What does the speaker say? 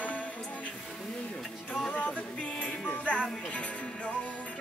And all of the people that we used to know.